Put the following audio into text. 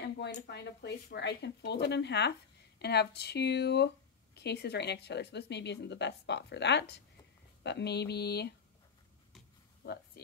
I'm going to find a place where I can fold it in half and have two cases right next to each other. So this maybe isn't the best spot for that, but maybe, let's see.